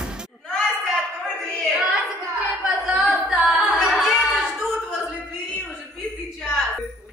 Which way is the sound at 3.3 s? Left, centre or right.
Centre.